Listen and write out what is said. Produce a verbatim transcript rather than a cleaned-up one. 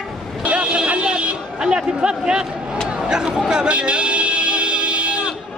يا أخي خليها خليها تتفك يا أخي. يا أخي فكها بقى يا أخي.